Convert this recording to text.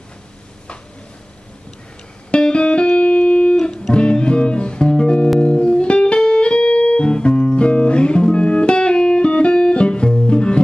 (no speech)